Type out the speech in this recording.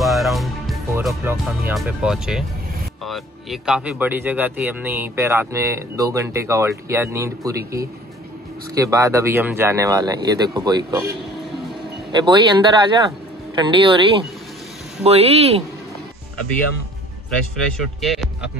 Around 4 o'clock हम यहाँ पे पहुँचे और ये काफ़ी बड़ी जगह थी। हमने यहीं पे रात में 2 घंटे का हॉल्ट किया, नींद पूरी की। उसके बाद अभी हम जाने वाले हैं। ये देखो बोई को, ए बोई अंदर आ जा, ठंडी हो रही बोई। अभी हम फ्रेश फ्रेश उठ के अपने।